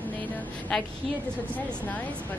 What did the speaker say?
Later. Like here, this hotel is nice, but.